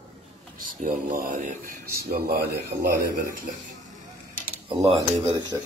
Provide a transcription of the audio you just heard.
حسبي الله عليك، حسبي الله عليك، الله لا يبارك لك، الله لا يبارك لك.